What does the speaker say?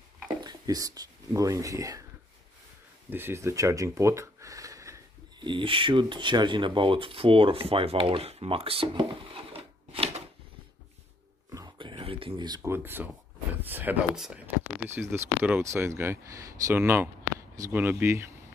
It's going here. This is the charging port. It should charge in about 4 or 5 hours maximum. Okay, everything is good, so let's head outside. So this is the scooter outside, guy. So now it's gonna be